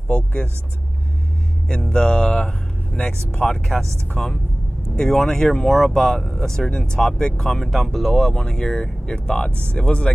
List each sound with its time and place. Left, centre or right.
0.1 s speech: left
1.7 s speech: centre
3.5 s speech: centre
8.2 s speech: centre